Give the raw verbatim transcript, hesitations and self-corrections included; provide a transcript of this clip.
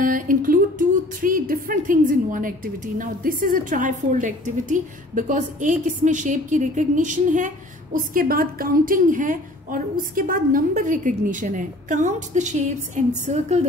Include two three different things in one activity. Now this is a trifold activity because एक इसमें shape की recognition है, उसके बाद काउंटिंग है और उसके बाद नंबर रिकग्निशन है। Count the shapes and circle.